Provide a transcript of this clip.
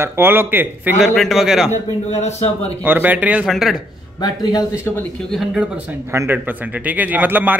All okay, fingerprint वगैरह? Fingerprint वगैरह सब वर्किंग। और battery health 100? Battery health इसके ऊपर लिखी होगी 100%। 100% है, ठीक है जी। मतलब।